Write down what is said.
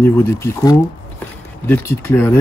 Au niveau des picots, des petites clés Allen.